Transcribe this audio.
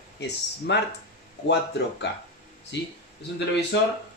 Smart 4K, ¿sí? Es un televisor.